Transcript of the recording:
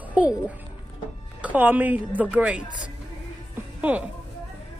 Who? Call me the Great.